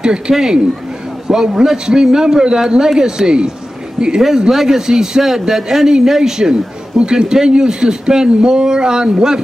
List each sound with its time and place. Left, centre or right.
0.3 s speech: centre
4.5 s speech: centre